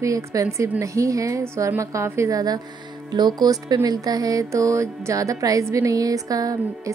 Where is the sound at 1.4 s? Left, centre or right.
Right.